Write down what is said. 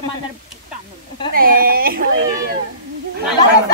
Mandar quitando.